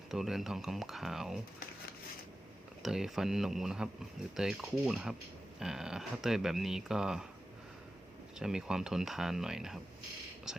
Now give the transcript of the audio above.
ตัวเรือนทองคำขาว เตยฟันหนูนะครับ หรือเตยคู่นะครับ ถ้าเตยแบบนี้ก็ จะมีความทนทานหน่อยนะครับ ใส่